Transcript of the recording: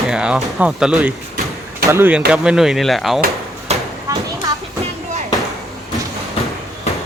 เนี่ยเอาเฮาตะลุย ตะลุยกันกับแม่นุ่ยนี่แหละเอา ทางนี้ค่ะพริกแห้งด้วย